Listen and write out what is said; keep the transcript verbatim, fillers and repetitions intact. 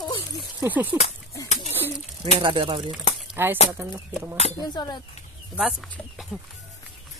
Muy rápido para abrir. Ay, se va un poquito más. Vas.